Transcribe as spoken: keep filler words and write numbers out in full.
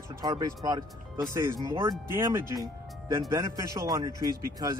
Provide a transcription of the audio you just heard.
Or tar-based products, they'll say is more damaging than beneficial on your trees because